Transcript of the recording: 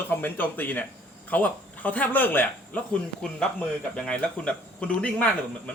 คอมเมนต์โจมตีเนี่ยเขาแบบเขาแทบเลิกเลยอะแล้วคุณรับมือกับยังไง แล้วคุณแบบคุณดูนิ่งมากเลยเหมือน